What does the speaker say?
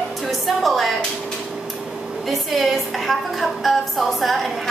To assemble it, this is a half a cup of salsa and a